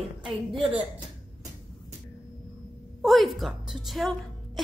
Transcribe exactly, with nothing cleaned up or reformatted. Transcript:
I did it. I've got to tell.